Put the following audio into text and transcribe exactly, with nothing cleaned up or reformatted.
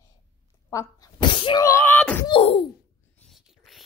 Well.